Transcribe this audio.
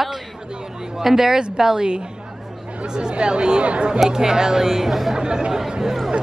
And there is Belly. This is Belly, aka Ellie.